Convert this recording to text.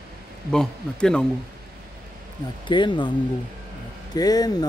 Bon, nake nango, nake nango, nake.